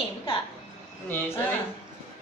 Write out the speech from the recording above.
Buka. Ni, sorry.